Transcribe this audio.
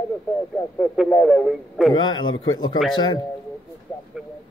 Right, I'll have a quick look on 10.